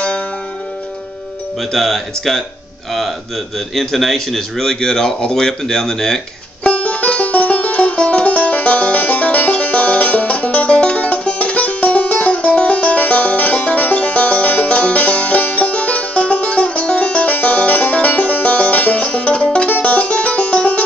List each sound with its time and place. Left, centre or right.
1.6 s speech: centre
3.5 s speech: centre
6.6 s music: left